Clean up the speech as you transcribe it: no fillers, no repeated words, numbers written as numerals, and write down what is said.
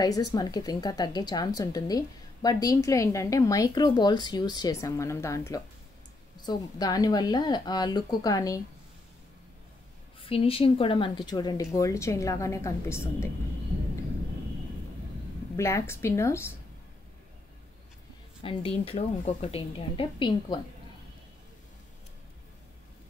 Prices మనకి ఇంకా తగ్గే ఛాన్స్ ఉంటుంది. బట్ దీంట్లో ఏంటంటే micro balls use చేసాం మనం దాంట్లో. సో దానివల్ల ఆ లుక్ కానీ ఫినిషింగ్ కూడా మనకి చూడండి గోల్డ్ చైన్ లాగానే కనిపిస్తుంది. Black spinners and దీంట్లో ఇంకొకటి ఏంటి అంటే పింక్ వన్.